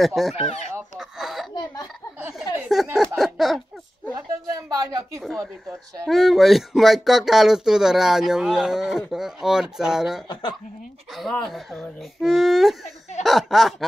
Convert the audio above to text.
Apa fele, apa fele. Nem bánja. Hát ez nem bánja, kifordított se. Majd kakálózt oda rányomja arcára. Várható egyébként.